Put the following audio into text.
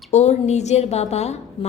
ওর নিজের বাবা।